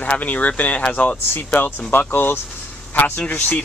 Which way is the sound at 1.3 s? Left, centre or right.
Left.